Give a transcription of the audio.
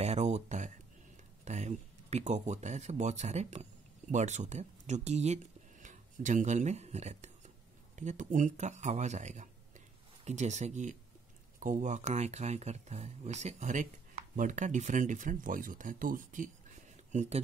Sparrow होता है, peacock होता है, ऐसे बहुत सारे बर्ड्स होते हैं जो कि ये जंगल में रहते हैं, ठीक है। तो उनका आवाज़ आएगा कि जैसे कि कौवा काएँ काएँ करता है, वैसे हर एक बर्ड का different different voice होता है। तो उनका।